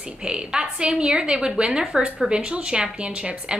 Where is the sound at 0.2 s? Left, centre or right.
Centre.